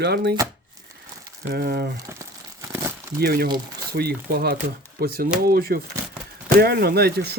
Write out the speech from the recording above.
Популярний. Є в нього своїх багато поціновувачів. Реально, навіть якщо.